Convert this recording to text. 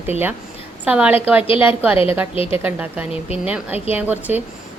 സവാളയൊക്കെ വഴറ്റി എല്ലാവർക്കും അറിയാലോ കട്ട്ലേറ്റൊക്കെ ഉണ്ടാക്കാൻ. പിന്നെ അതിക്ക് ഞാൻ കുറച്ച്